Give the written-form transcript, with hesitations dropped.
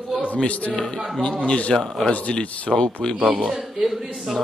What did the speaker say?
Вместе нельзя разделить Сварупу и Бхаву.